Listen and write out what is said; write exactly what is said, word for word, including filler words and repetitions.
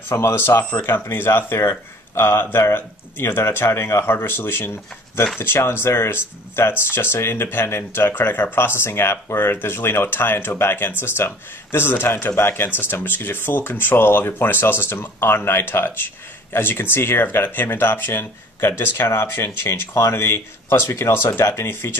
From other software companies out there uh, that are, you know, that are touting a hardware solution. The, the challenge there is that's just an independent uh, credit card processing app where there's really no tie into a back-end system. This is a tie into a back-end system, which gives you full control of your point-of-sale system on an iTouch. As you can see here, I've got a payment option, got a discount option, change quantity, plus we can also adapt any features.